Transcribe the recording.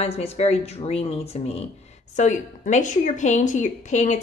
Me, it's very dreamy to me. So make sure you're paying